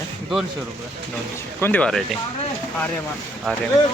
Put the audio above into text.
200 रुपये. 200. कोणती व्हरायटी? अरे मान. अरे.